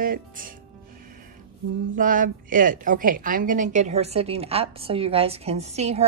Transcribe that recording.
Love it. Okay, I'm gonna get her sitting up so you guys can see her.